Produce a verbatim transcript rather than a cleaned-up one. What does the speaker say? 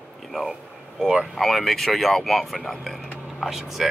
You know, or I wanna make sure y'all want for nothing, I should say.